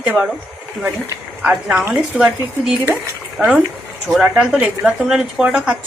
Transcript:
দিতে পারো একটুখানি, আর না হলে সুগার ফ্রি একটু দিয়ে দিবে, কারণ ছোলার ডাল তো রেগুলার তোমরা লুচি পরোটা খাচ্ছ।